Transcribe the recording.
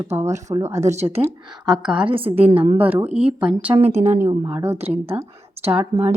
Powerful. ಅದ್ರ ಜೊತೆ ಆ ಕಾರ್ಯಸಿದ್ಧಿ ನಂಬರು ಈ ಪಂಚಮಿ ದಿನ ನೀವು ಮಾಡೋದ್ರಿಂದ ಸ್ಟಾರ್ಟ್ ಮಾಡಿ.